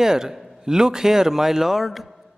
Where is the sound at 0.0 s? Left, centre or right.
Centre.